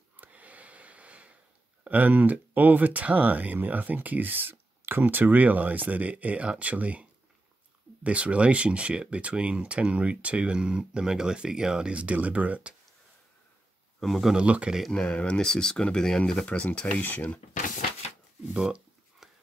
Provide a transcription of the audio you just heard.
And over time, I think he's come to realise that it actually, this relationship between 10 root 2 and the megalithic yard is deliberate. And we're going to look at it now, and this is going to be the end of the presentation. But